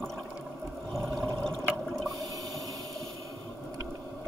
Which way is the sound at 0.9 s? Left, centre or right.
Centre.